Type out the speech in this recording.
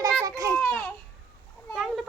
खायचा. चांगलं.